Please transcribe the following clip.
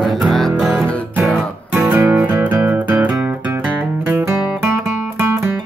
My life by the drop.